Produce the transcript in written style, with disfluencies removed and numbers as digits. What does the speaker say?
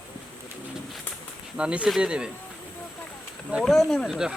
না, নিচে দিয়ে দেবে। ওরাই নেমে।